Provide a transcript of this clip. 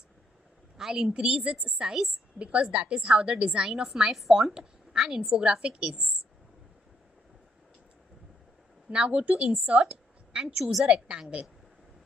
I'll increase its size because that is how the design of my font and infographic is. Now go to Insert and choose a rectangle.